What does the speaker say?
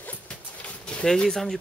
3시